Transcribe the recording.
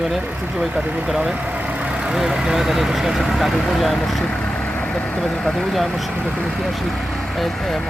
ঐতিহ্যবাহী কাদিপুর গ্রামে। আমি বর্তমানে দাঁড়িয়ে বসে আছি কাদিপুর জামে মসজিদ। আপনারা দেখতে পাচ্ছেন কাদিপুর জামে মসজিদ খুব ঐতিহাসিক।